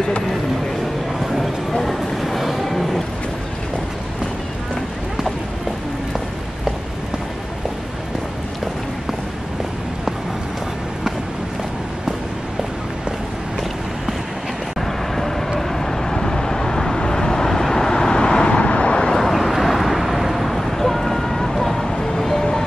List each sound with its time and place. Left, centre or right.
1.2 s a sound: centre
15.7 s vehicle: centre
18.2 s vehicle: left
19.0 s vehicle: centre
19.3 s vehicle: centre
21.9 s music: centre